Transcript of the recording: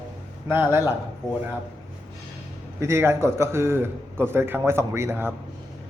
หน้าและหลังของโฟนนะครับ วิธีการกดก็คือกดเซตค้างไว้ 2 วินะครับ